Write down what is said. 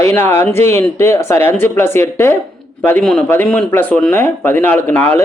5 into, sorry, 5 plus 8 13, 13 plus 1 14க்கு 4.